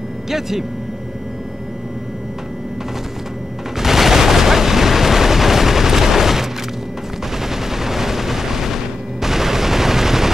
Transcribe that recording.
Get him!